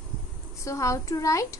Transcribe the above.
So how to write?